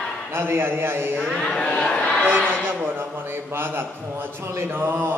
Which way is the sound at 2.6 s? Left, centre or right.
Right.